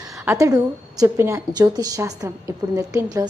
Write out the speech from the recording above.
అతడు చెప్పిన జ్యోతిష్ శాస్త్రం ఇప్పుడు నెట్టింట్లో.